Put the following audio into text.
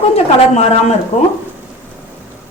கொஞ்சம் கலர் மாறாமல் இருக்கும்.